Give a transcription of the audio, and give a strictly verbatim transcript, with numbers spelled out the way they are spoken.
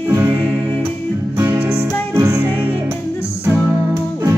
Just like they say it in the song.